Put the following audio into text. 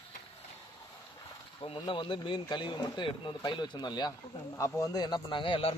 இப்போ முன்ன வந்து மீன் கழிவு மட்டும் எடுத்து வந்து பையில வச்சிருந்தோம் இல்லையா? அப்போ வந்து என்ன பண்ணாங்க எல்லாரும்.